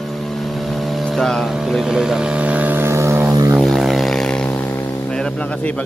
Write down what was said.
Basta tuloy-tuloy lang. Mahirap lang kasi pag